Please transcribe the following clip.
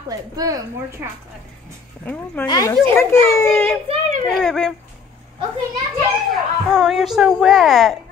Boom, more chocolate. Oh my goodness. Cookie! Hey, baby. Okay, now time for Oh, you're so wet.